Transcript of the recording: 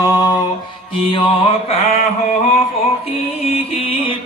কিয় কাহ সখী?